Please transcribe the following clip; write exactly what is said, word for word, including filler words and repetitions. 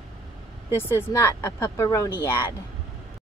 This is not a pepperoni ad.